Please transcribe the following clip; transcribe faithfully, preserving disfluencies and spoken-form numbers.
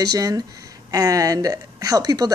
Vision and help people to